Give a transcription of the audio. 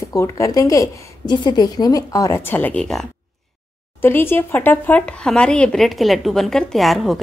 Coat कर देंगे, जिससे देखने में और अच्छा लगेगा। तो लीजिए फटाफट हमारे ये ब्रेड के लड्डू बनकर तैयार हो गए।